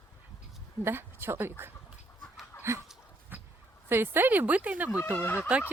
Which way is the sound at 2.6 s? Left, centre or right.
Right.